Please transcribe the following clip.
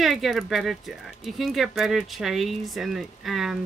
I get a better, you can get better cheese and